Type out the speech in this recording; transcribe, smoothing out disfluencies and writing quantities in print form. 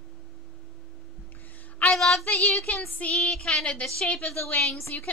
I love that you can see kind of the shape of the wings. You can